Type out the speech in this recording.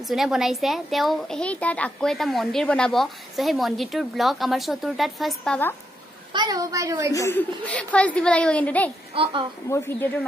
যোনে বনাইছে, তেওঁ সেই তাত আকৌ এটা মন্দিৰ বনাব। চ' সেই মন্দিৰটোৰ ব্লগ আমাৰ চতুৰ্থাত ফাৰ্ষ্ট পাবা। পাই যাব, পাই যাব একদম। ফাৰ্ষ্ট দিব লাগিব কিন্তু দেই। অ। মোৰ ভিডিঅ'টোৰ।